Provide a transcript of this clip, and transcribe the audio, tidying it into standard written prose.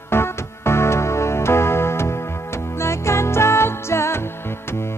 Like I told ya.